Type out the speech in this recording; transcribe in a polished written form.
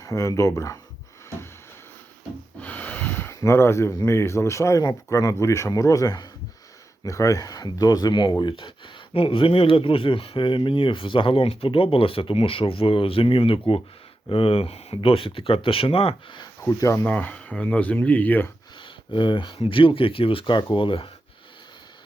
Добре. Наразі ми їх залишаємо, поки на дворі ще морози, нехай дозимовують. Ну, зимівля, друзі, мені загалом сподобалося, тому що в зимівнику досить така тишина, хоча на землі є бджілки, які вискакували.